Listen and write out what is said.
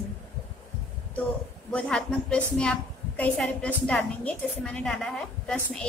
तो बोधात्मक प्रश्न में आप कई सारे प्रश्न डालेंगे, जैसे मैंने डाला है प्रश्न।